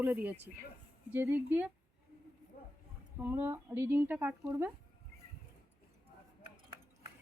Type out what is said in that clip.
বলে দিয়েছি, যেদিক দিয়ে তোমরা রিডিংটা কাট করবে।